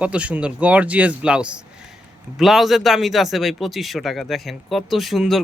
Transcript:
কত সুন্দর gorgeous blouse. ব্লাউজের দামই তো আছে ভাই 2500 টাকা। দেখেন কত সুন্দর।